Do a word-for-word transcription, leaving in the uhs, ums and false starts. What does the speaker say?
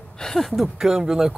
Do câmbio na